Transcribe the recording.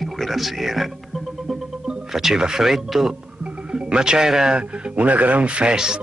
Quella sera. Faceva freddo, ma c'era una gran festa.